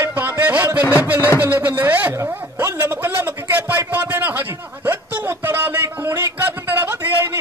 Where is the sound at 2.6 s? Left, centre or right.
Right.